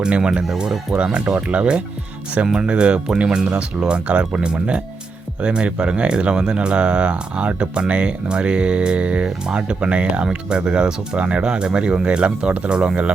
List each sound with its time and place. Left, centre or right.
0.0 s speech: centre